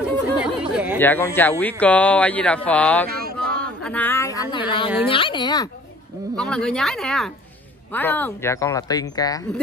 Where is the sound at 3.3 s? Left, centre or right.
Centre.